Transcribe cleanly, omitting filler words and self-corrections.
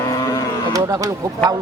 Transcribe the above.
গরুটা খুব ফাউল।